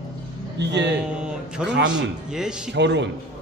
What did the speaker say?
이게 결혼식, 가문, 예식, 결혼.